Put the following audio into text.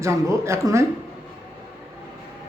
জানবো অ্যাকোনাইট।